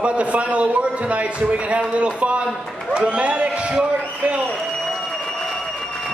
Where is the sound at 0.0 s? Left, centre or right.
Right.